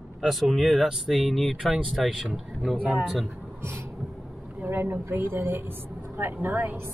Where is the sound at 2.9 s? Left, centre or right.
Centre.